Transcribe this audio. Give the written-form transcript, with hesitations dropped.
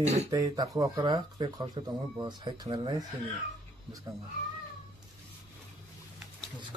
Tei takhuk okra tei khoroksa tongo, bo sai khwnarwnai chini bwskango.